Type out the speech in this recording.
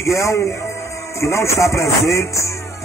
Miguel, que não está presente.